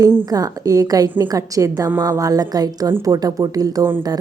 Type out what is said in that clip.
ఇంకా ఏ కైట్ని కట్ చేద్దామా వాళ్ళ కైట్తో అని పోటా పోటీలతో ఉంటారు.